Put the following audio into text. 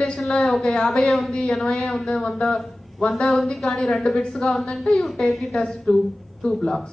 లో ఒక 50 ఉంది, 80 ఉంది, 100 ఉంది, కానీ రెండు బిట్స్ గా ఉందంటే you take it as two blocks.